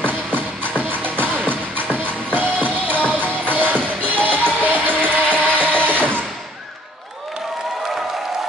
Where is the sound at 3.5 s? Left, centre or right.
Right.